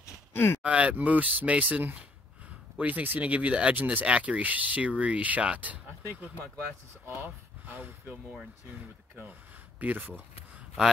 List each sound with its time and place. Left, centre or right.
0.3 s speech: left
0.6 s speech: right
4.0 s speech: right
7.7 s speech: right
9.8 s speech: right